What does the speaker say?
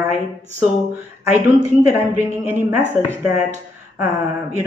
Right? So I don't think that I'm bringing any message that,